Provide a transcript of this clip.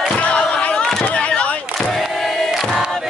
Hay rồi.